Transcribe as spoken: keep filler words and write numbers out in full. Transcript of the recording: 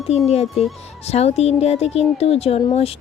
ইন্ডিয়াতে। সাউথ ইন্ডিয়াতে কিন্তু জন্মাষ্টমী।